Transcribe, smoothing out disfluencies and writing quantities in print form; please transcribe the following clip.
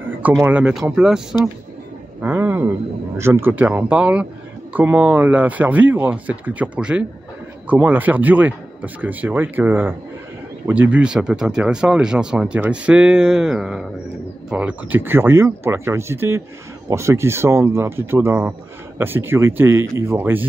Comment la mettre en place, hein, John Kotter en parle. Comment la faire vivre, cette culture projet? Comment la faire durer? Parce que c'est vrai que au début, ça peut être intéressant, les gens sont intéressés, pour le côté curieux, pour la curiosité. Pour ceux qui sont plutôt dans la sécurité, ils vont résister.